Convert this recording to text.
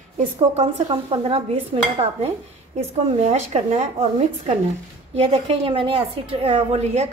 इसको कम से कम 15-20 मिनट आपने इसको मैश करना है और मिक्स करना है। ये देखें, ये मैंने ऐसी वो ली है।